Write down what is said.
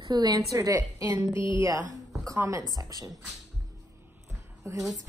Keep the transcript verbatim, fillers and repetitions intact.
Who answered it in the uh, comment section. Okay, let's